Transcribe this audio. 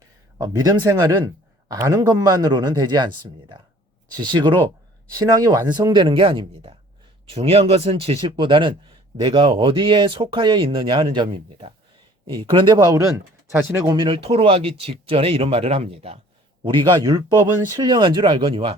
믿음 생활은 아는 것만으로는 되지 않습니다. 지식으로 신앙이 완성되는 게 아닙니다. 중요한 것은 지식보다는 내가 어디에 속하여 있느냐 하는 점입니다. 그런데 바울은 자신의 고민을 토로하기 직전에 이런 말을 합니다. 우리가 율법은 신령한 줄 알거니와.